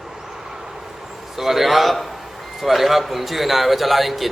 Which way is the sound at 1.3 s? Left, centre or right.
Centre.